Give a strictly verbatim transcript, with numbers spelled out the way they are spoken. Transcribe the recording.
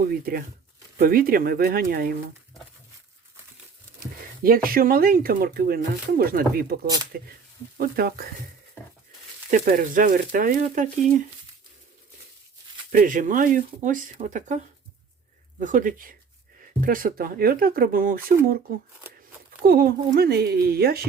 Повітря. Повітря ми виганяємо. Якщо маленька морквина, то можна дві покласти. Отак. Тепер завертаю отак її, прижимаю. Ось отака виходить красота. І отак робимо всю моркву. В кого? У мене і ящик.